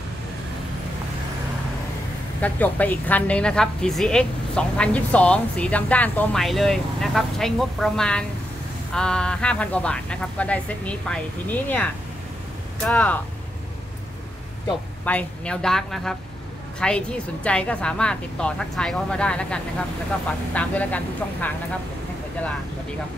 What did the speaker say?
ก็จบไปอีกคันหนึ่งนะครับ PCX 2022 สีดำด้านตัวใหม่เลยนะครับ ใช้งบประมาณ 5,000 กว่าบาทนะครับ ก็ได้เซตนี้ไปทีนี้เนี่ย ก็ จบไปแนว dark นะครับ ใครที่สนใจก็สามารถติดต่อทักทายเข้ามาได้แล้วกันนะครับ แล้วก็ฝากติดตามด้วยแล้วกันทุกช่องทางนะครับ ผมแท่งเปิดจลาสวัสดีครับ